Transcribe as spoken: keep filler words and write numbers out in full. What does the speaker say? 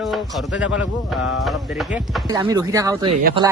আৰু ঘৰতে যাব লাগিব আহ, অলপ দেৰিকে। আমি ৰখি থাকোঁতে এইফালে।